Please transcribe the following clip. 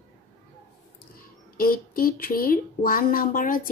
83ৰ 1 নাম্বাৰত।